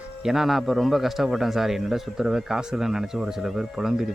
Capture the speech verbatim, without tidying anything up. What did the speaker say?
ஏன்னா நான் இப்போ ரொம்ப கஷ்டப்பட்டேன் சார், என்னோட சுற்றுறவே காசு இல்லைன்னு நினச்சி ஒரு சில பேர் புலம்பி.